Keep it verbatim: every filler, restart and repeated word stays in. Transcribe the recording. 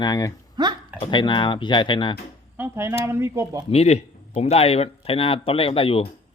นาไง ฮะ เขาไถนาพี่ชายไถนา เอ้าไถนามันมีกบเหรอ มีดิ ผมได้ไถนาตอนแรกก็ได้อยู่